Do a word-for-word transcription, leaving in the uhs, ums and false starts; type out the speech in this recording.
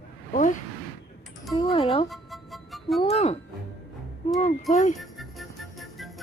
โอ๊ย ไม่ไหวแล้ว ง่วง ง่วง เฮ้ย